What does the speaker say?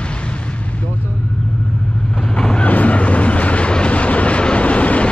Dawson.